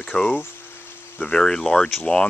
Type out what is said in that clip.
The cove, the very large lawn.